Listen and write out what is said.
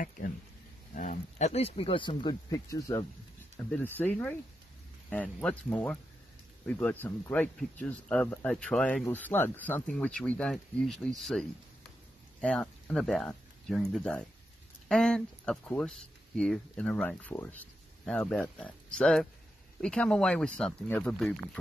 And at least we got some good pictures of a bit of scenery, and what's more, we've got some great pictures of a triangle slug, something which we don't usually see out and about during the day. And, of course, here in a rainforest. How about that? So, we come away with something of a booby prize.